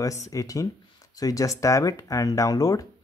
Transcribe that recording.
18. So you just tab it and download.